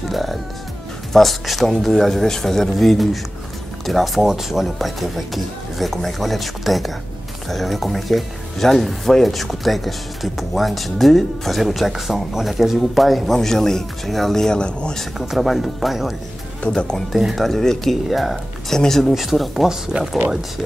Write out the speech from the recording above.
Cidades. Faço questão de, às vezes, fazer vídeos, tirar fotos. Olha, o pai esteve aqui, ver como é que é. Olha a discoteca. Estás a ver como é que é? Já levei a discotecas, tipo, antes de fazer o check sound. Olha, queres ir com o pai? Vamos ali. Chega ali, ela, oh, esse aqui é o trabalho do pai, olha. Toda contente, olha, vê aqui, ah, se é mesa de mistura, posso? Já pode.